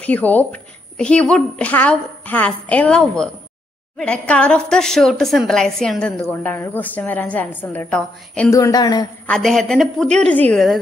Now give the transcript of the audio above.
He hoped he would have has a lover. ഇവിടെ colour of the shirt symbolise ചെയ്യുന്നത് എന്തുകൊണ്ടാണ്? ഒരു question വരാൻ ചാൻസ് ഉണ്ട് കേട്ടോ. എന്തുകൊണ്ടാണ്? അദ്ദേഹത്തിന്റെ പുതിയൊരു ജീവിത